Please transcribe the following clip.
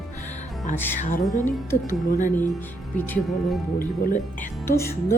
আর সাররানির তো তুলনা নেই, পিঠে বলো বড়ি বলো, এত সুন্দর।